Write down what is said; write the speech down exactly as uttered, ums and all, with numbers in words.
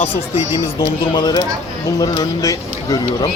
Asos'ta yediğimiz dondurmaları bunların önünde görüyorum.